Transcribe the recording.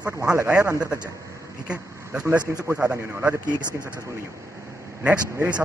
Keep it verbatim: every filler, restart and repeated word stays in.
Effort वहाँ लगाए और अंदर तक जाए, ठीक है। दस पंद्रह स्कीम से कोई फायदा नहीं होने वाला, जबकि एक स्कीम सक्सेसफुल नहीं हो। नेक्स्ट मेरे हिसाब।